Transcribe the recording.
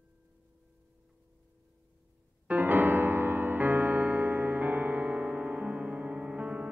(no speech)